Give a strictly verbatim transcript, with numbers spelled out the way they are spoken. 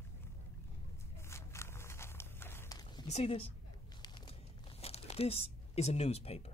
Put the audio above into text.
You see this? This is a newspaper.